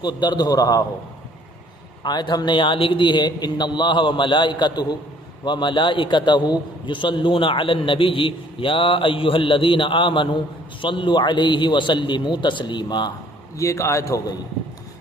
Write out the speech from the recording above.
को दर्द हो रहा हो। आयत हमने यहाँ लिख दी है, इन्नल्लाह व मलाइकतहु युसल्लूना अलन नबी या अय्युहल्लज़ीना आमनू सल्लु अलैहि व सल्लिमू तस्लीमा। ये एक आयत हो गई।